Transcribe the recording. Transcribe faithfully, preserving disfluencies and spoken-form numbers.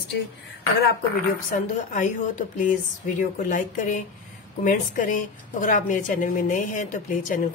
अगर आपको वीडियो पसंद आई हो तो प्लीज़ वीडियो को लाइक करें, कमेंट्स करें। अगर आप मेरे चैनल में नए हैं तो प्लीज़ चैनल।